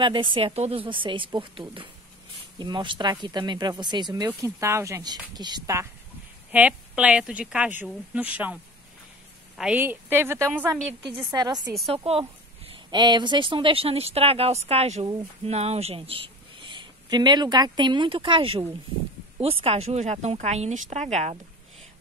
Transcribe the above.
Agradecer a todos vocês por tudo. E mostrar aqui também para vocês o meu quintal, gente, que está repleto de caju no chão. Aí teve até uns amigos que disseram assim: socorro, vocês estão deixando estragar os caju. Não, gente. Primeiro lugar que tem muito caju. Os cajus já estão caindo estragado.